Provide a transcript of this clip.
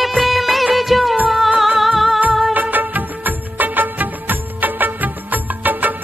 প্রেমের জোয়ার।